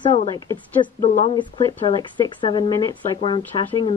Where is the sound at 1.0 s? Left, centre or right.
Left.